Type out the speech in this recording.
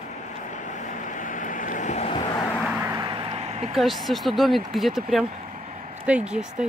И кажется, что домик где-то прям в тайге стоит.